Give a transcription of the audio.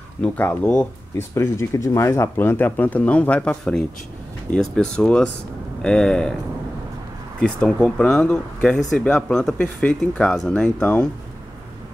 No calor, isso prejudica demais a planta e a planta não vai para frente. E as pessoas que estão comprando querem receber a planta perfeita em casa, né? Então,